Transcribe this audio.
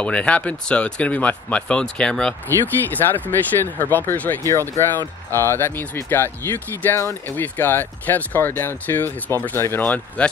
when it happened, so it's gonna be my phone's camera. Yuki is out of commission. Her bumper's right here on the ground. That means we've got Yuki down and we've got Kev's car down too. His bumper's not even on. That's